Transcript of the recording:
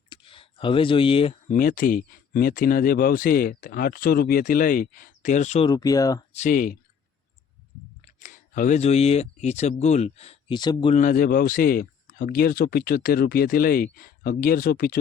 હવે જોઈએ મેથી. મેથીના જે ભાવ છે તે 800 રૂપિયાથી લઈ 1300 રૂપિયા છે. હવે જોઈએ ઈસબગુલ. ઈસબગુલના જે ભાવ છે 1175 રૂપિયાથી લઈ 1175.